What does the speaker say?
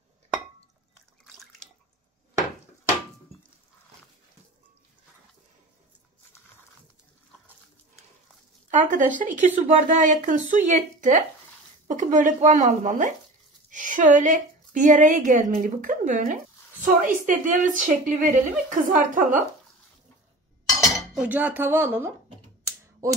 Arkadaşlar 2 su bardağı yakın su yetti. Bakın böyle kıvam almalı. Şöyle bir araya gelmeli. Bakın böyle. Sonra istediğimiz şekli verelim ve kızartalım. Ocağa tava alalım.